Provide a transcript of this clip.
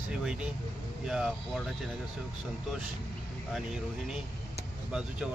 श्री वहिनी, या वॉर्डाचे नगरसेवक संतोष आणि रोहिणी, बाजूच्या.